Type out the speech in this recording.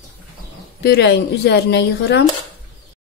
Börəyin üzərinə yığıram.